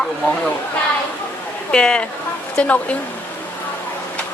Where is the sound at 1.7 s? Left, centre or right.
Centre.